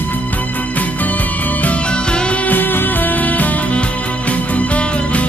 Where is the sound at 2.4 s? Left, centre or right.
Left.